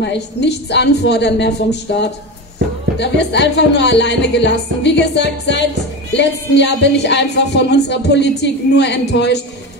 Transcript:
Echt nichts anfordern mehr vom Staat. Da wirst einfach nur alleine gelassen. Wie gesagt, seit letztem Jahr bin ich einfach von unserer Politik nur enttäuscht.